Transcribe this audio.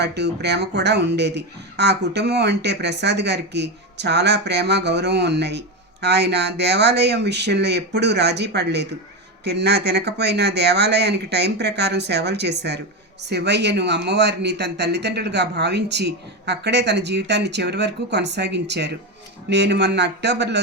పాటు ప్రేమ కూడా ఉండేది. ఆ కుటుంబం అంటే ప్రసాద్ గారికి చాలా ప్రేమ, గౌరవం ఉన్నాయి. ఆయన దేవాలయం విషయంలో ఎప్పుడూ రాజీ పడలేదు. తిన్నా తినకపోయినా దేవాలయానికి టైం ప్రకారం సేవలు చేశారు. శివయ్యను, అమ్మవారిని తన తల్లిదండ్రులుగా భావించి అక్కడే తన జీవితాన్ని చివరి వరకు కొనసాగించారు. నేను మొన్న అక్టోబర్లో.